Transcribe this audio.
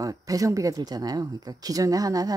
배송비가 들잖아요. 그러니까 기존에 하나 산